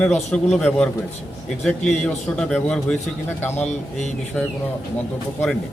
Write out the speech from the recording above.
অস্ত্রগুলো ব্যবহার করেছে। এক্স্যাক্টলি এই অস্ত্রটা ব্যবহার হয়েছে কিনা কামাল এই বিষয়ে কোনো মন্তব্য করেননি।